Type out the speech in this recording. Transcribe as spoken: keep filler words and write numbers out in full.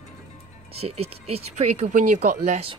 See, it's, it's pretty good when you've got less.